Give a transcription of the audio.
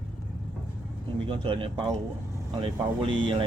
มีคอนเสิร์ตเนี่ยเปา อะไรเปาบุรีอะไร